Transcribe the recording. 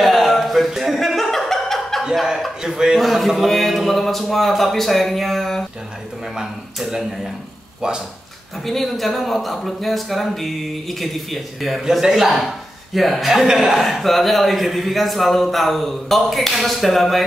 Ya, giveaway teman-teman. Giveaway teman-teman semua, tapi sayangnya udahlah, itu memang jalannya yang kuasa. Tapi ini rencana mau tak uploadnya sekarang di IGTV aja. Biar tidak hilang. Ya. Soalnya kalau IGTV kan selalu tahu. Oke, karena sudah lama.